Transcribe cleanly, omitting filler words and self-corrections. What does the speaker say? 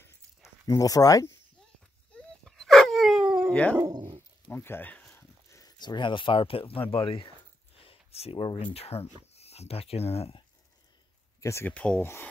You wanna go for a ride? Yeah? Okay. So we're gonna have a fire pit with my buddy. Let's see where we're gonna turn back in it. I guess I could pull.